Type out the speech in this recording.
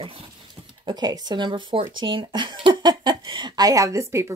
Okay, so number 14, I have this paper.